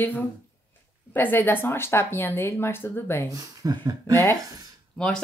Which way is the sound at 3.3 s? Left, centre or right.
Right.